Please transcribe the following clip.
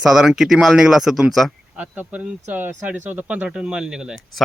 साधारण किती माल निघाला असेल तुमचा? आतापर्यंत 14.5-15 टन माल निघालाय.